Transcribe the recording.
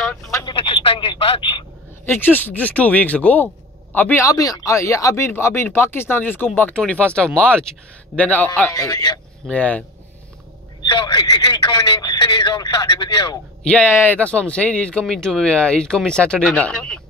When did they suspend his badge? It's just 2 weeks ago. I've been in Pakistan. Just come back 21st of March. Then yeah. So is he coming in to see us on Saturday with you? Yeah. That's what I'm saying. He's coming to me. He's coming Saturday night.